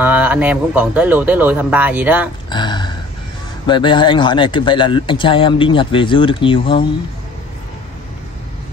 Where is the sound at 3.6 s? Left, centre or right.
Centre.